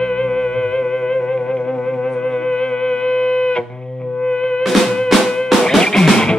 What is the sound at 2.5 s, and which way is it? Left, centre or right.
Music, left.